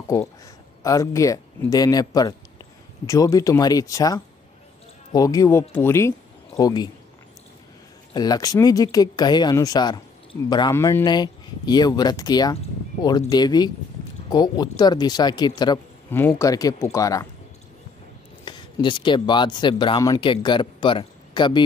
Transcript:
को अर्घ्य देने पर जो भी तुम्हारी इच्छा होगी वो पूरी होगी। लक्ष्मी जी के कहे अनुसार ब्राह्मण ने ये व्रत किया और देवी को उत्तर दिशा की तरफ मुंह करके पुकारा, जिसके बाद से ब्राह्मण के घर पर कभी।